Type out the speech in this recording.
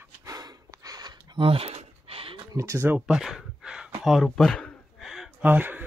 और नीचे से ऊपर और ऊपर और।